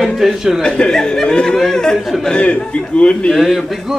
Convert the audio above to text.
Intentional. Ilikuwa intentional. Biguni. Eh, biguni.